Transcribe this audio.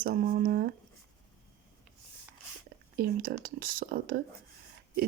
Zamanı 24-cü sualdır.